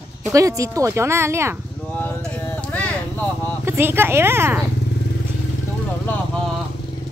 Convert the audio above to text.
Có gì tuổi cho nó liền. Cái gì có em à?